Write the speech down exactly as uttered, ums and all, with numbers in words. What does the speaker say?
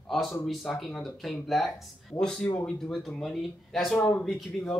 Also restocking on the plain blacks. We'll see what we do with the money. That's what I'm gonna be keeping up.